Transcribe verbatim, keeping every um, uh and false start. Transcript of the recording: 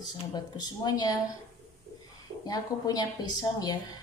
Sahabatku semuanya, ya aku punya pisang ya.